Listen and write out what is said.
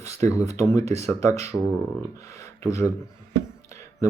Встигли втомитися так, що тут же не